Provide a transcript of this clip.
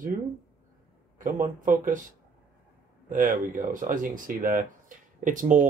Zoom. Come on, focus. There we go. So as you can see there, it's more